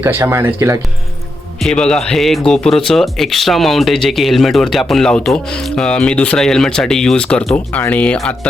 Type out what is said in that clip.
कशा मॅनेज केला. हे बघा, हे गोप्रोचं एक्स्ट्रा माउंट आहे जे की हेल्मेटवरती आपण लावतो. मी दुसऱ्या हेल्मेटसाठी यूज करतो आणि आत्ता.